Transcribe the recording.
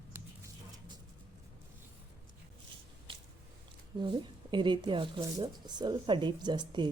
ನೋಡಿ, ಈ ರೀತಿ ಹಾಕೊಳ್ಳೋದು. ಸ್ವಲ್ಪ ಡೀಪ್ ಜಾಸ್ತಿ.